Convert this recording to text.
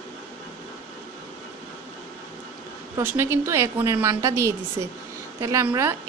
প্রশ্নে কিন্তু এ কোণের মানটা দিয়ে দিছে, তাহলে আমরা